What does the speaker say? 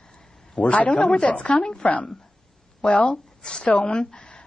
I don't know where that's coming from. Well, stone.